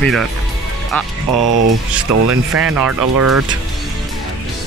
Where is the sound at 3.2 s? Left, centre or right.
Right.